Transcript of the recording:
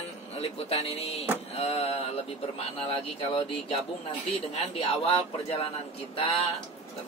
Liputan ini lebih bermakna lagi kalau digabung nanti dengan di awal perjalanan kita.